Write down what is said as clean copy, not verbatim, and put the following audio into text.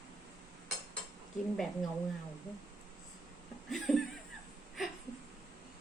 กินแบบเงาเงา